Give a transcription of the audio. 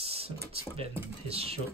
Let's bend his